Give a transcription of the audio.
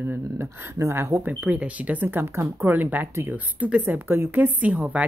No. I hope and pray that she doesn't come crawling back to your stupid self, because you can't see her value.